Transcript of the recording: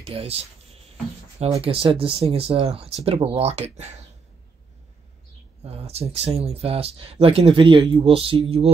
Guys, like I said, this thing is it's a bit of a rocket. It's insanely fast. Like in the video, you will